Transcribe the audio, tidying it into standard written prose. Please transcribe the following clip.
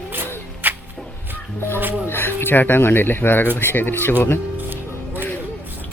ചേട്ടൻ കണ്ടില്ലേ, വിറകൊക്കെ ശേഖരിച്ച് പോണ്.